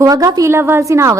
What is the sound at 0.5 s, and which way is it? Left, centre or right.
Speech, right.